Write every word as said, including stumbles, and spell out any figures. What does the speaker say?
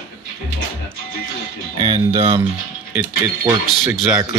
And um, it, it works exactly.